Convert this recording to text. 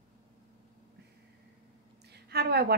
How do I want